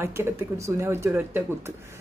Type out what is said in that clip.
വായിക്കകത്തേക്ക് ഒരു സുന വെച്ചൊരൊറ്റ കുത്ത്.